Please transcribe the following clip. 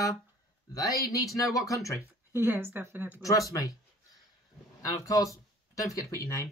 They need to know what country. Yes, definitely. Trust me. And of course, don't forget to put your name.